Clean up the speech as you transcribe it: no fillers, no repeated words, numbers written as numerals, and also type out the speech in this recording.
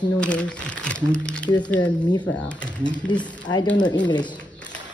Noodles，这个是米粉啊。This I don't know English.